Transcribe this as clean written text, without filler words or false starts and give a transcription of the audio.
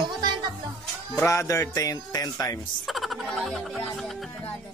Pupunta yung tatlo. Brother 10 times. Brother, brother, brother.